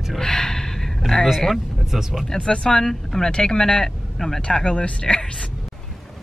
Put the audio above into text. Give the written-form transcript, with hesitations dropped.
To it. Is it this one? It's this one. It's this one. I'm gonna take a minute and I'm gonna tackle those stairs.